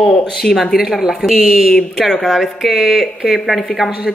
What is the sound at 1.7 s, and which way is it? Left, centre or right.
Speech, centre.